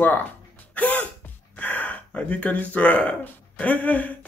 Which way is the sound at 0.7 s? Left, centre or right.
Left.